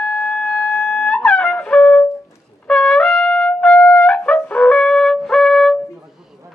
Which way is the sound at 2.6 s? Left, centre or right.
Centre.